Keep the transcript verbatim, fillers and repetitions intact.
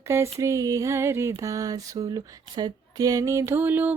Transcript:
శ్రీహరిదాసులు సత్యనిధులు.